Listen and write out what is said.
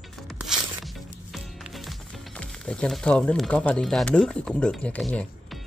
Để cho nó thơm, nếu mình có vanilla nước thì cũng được nha cả nhà.